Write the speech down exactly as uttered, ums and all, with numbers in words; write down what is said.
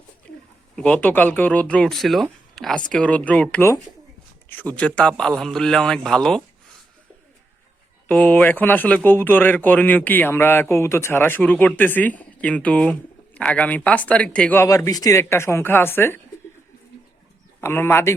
গতকালকেও রৌদ্র উঠছিল, আজকেও রৌদ্র উঠলো। সূর্যের তাপ আলহামদুলিল্লাহ অনেক ভালো। তো এখন আসলে কবুতরের করণীয় কি, আমরা কবুতর ছাড়া শুরু করতেছি, কিন্তু আগামী পাঁচ তারিখ থেকেও আবার বৃষ্টির একটা সংখ্যা আছে। আমরা মাদি।